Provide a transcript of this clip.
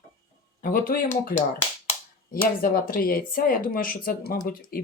Готуємо кляр. Я взяла 3 яйця. Я думаю, що це, мабуть, і